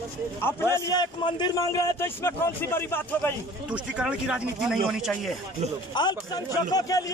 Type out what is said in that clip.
अपने लिए एक मंदिर मांग रहे हैं तो इसमें कौन सी बड़ी बात हो गई? तुष्टिकरण की राजनीति नहीं होनी चाहिए। अल्पसंख्यकों के लिए।